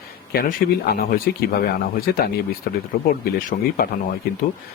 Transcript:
কেন সে বিল আনা হয়েছে, কিভাবে আনা হয়েছে তা নিয়ে বিস্তারিত রিপোর্ট বিলের সঙ্গেই পাঠানো হয়। কিন্তু